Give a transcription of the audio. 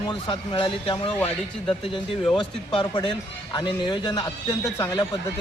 मोल साथ मिळाली, त्यामुळे वाडीची दत्तजयंती व्यवस्थित पार पडेल आणि नियोजन अत्यंत चांगल्या पद्धतीने.